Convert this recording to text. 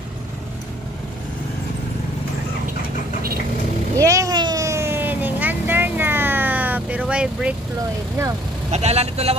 Yay! Ning under na. Pero why brake fluid, no? Padala nito.